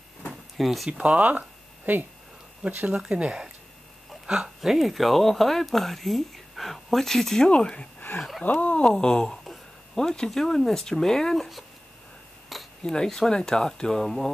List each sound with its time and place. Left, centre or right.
0.6 s speech: centre
0.9 s speech: right
1.9 s speech: right
2.6 s speech: right
4.3 s speech: centre
7.4 s a sound: left
8.2 s speech: centre
8.5 s speech: left
8.8 s a sound: left
9.9 s speech: centre
12.5 s cutlery: centre
12.8 s speech: centre